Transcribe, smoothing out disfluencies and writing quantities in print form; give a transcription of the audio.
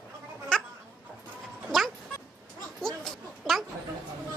Up, down, down.